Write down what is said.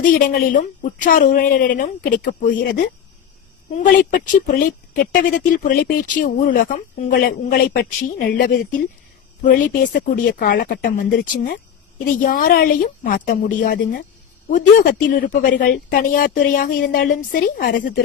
இடங்களிலும் உற்றார் உறவினரிடமும் கிடைக்கப் போகிறது. உங்களை பற்றி கெட்ட விதத்தில் புரளி பேச்சிய ஊருலகம் உங்களை பற்றி நல்ல விதத்தில் புரளி பேசக்கூடிய காலகட்டம் வந்துருச்சுங்க. இதை யாராலையும் மாற்ற முடியாதுங்க. உத்தியோகத்தில் இருப்பவர்கள் தனியார் துறையாக இருந்தாலும் சரி, அரசு துறை.